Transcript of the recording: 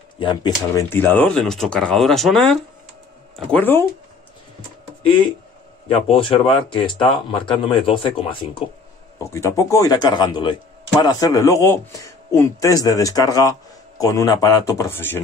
Ya empieza el ventilador de nuestro cargador a sonar, ¿de acuerdo? Y ya puedo observar que está marcándome 12,5. Poquito a poco irá cargándole para hacerle luego un test de descarga con un aparato profesional.